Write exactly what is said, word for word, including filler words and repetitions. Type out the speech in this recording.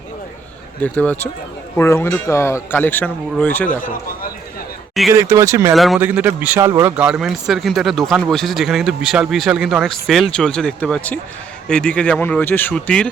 দেখতে পাচ্ছ, পুরো এরকম কিন্তু কালেকশন রয়েছে। দেখো, এদিকে দেখতে পাচ্ছি মেলার মধ্যে কিন্তু একটা বিশাল বড় গার্মেন্টসের কিন্তু একটা দোকান বসেছে, যেখানে কিন্তু বিশাল বিশাল কিন্তু অনেক সেল চলছে দেখতে পাচ্ছি। এইদিকে যেমন রয়েছে সুতির।